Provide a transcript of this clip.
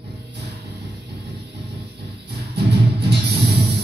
(no speech)